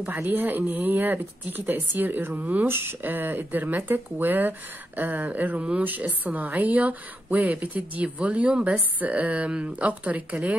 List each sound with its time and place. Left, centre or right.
0.0 s speech: right